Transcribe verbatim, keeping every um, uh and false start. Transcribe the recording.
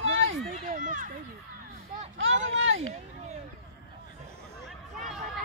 Stay there and watch baby. All the way.